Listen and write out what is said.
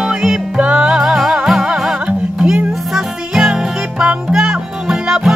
Ka kinsa siyang gipangga mong.